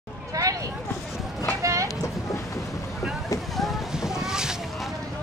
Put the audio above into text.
Charlie, come here, bud.